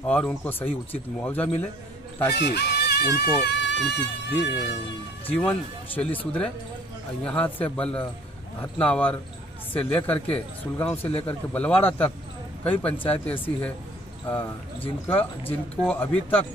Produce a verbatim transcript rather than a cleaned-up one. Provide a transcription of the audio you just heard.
और उनको सही उचित मुआवजा मिले ताकि उनको उनकी जीवन शैली सुधरे। यहाँ से बल हथनावर से लेकर के सुलगांव से लेकर के बलवाड़ा तक कई पंचायत ऐसी है जिनका जिनको अभी तक।